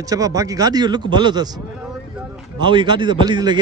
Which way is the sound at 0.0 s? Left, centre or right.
Centre.